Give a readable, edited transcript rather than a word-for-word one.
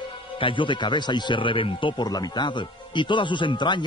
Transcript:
Cayó de cabeza y se reventó por la mitad, y todas sus entrañas.